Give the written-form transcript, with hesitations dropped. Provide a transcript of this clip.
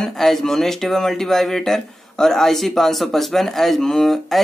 As monostable multivibrator और IC 555 as